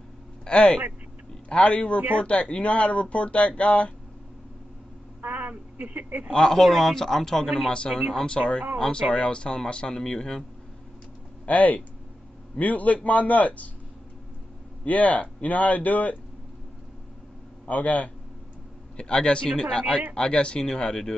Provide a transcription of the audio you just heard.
Hey, how do you report that? You know how to report that guy? Hold on, I'm talking to my son. I'm sorry. I'm sorry. I was telling my son to mute him. Hey, mute lick my nuts. Yeah, you know how to do it? Okay. I guess he knew. I guess he knew how to do it.